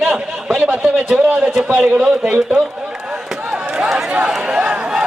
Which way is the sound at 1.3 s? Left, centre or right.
Right.